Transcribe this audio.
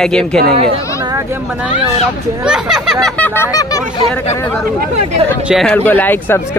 Game खेलेंगे, नया game बनाएंगे। और आप चैनल को सब्सक्राइब, लाइक और शेयर करें जरूर। चैनल को लाइक सब्सक्राइब।